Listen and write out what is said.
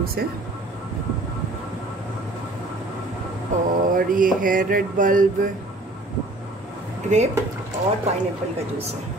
है। और ये है red bulb, grape और पाइनएप्पल का जूस है।